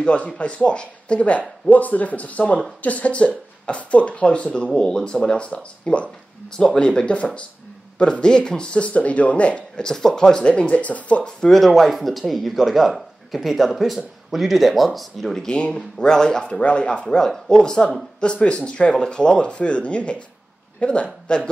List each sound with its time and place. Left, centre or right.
0.0 s speech: left
9.8 s speech: centre; by 11.2 s left
11.2 s speech: centre
11.6 s speech: centre
15.4 s speech: centre